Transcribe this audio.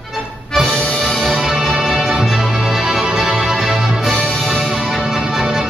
(no speech)